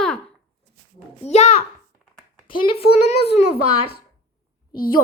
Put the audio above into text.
Ya telefonumuz mu var? Yok.